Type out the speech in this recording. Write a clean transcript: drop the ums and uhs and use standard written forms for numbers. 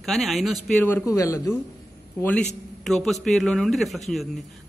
కానీ ఐనోస్పియర్ వరకు వెళ్ళదు, ఓన్లీ ట్రోపోస్పియర్లో నుండి రిఫ్లెక్షన్ జరుగుతుంది.